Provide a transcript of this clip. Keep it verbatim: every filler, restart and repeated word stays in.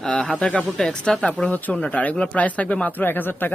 হাতার কাপড়টা এক্সট্রা, তারপরে হচ্ছে ওড়নাটা। আর এগুলোর প্রাইস থাকবে মাত্র এক হাজার টাকা।